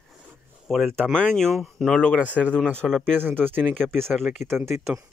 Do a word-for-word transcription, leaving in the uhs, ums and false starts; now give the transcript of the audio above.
Por el tamaño no logra ser de una sola pieza, entonces tienen que apiezarle aquí tantito.